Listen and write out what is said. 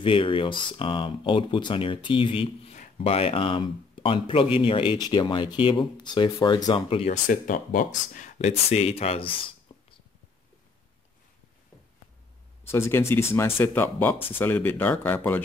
Various outputs on your TV by unplugging your HDMI cable. So if, for example, your set-top box, let's say it has, so as you can see, this is my set-top box. It's a little bit dark, I apologize.